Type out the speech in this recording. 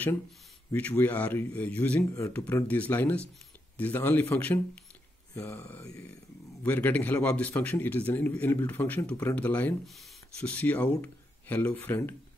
Which we are using to print these lines. This is the only function. We are getting help of this function. It is an inbuilt function to print the line. So cout hello friend.